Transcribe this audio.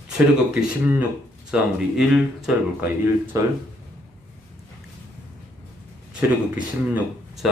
출애굽기 16장 우리 1절 볼까요? 1절. 출애굽기 16장.